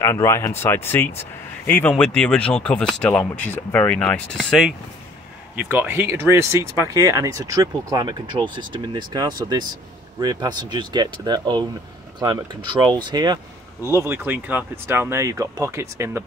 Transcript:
And right hand side seats, even with the original covers still on, which is very nice to see. You've got heated rear seats back here, and it's a triple climate control system in this car, so this rear passengers get their own climate controls here. Lovely clean carpets down there. You've got pockets in the